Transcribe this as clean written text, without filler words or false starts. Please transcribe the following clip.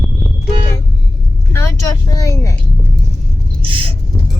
I want Josh.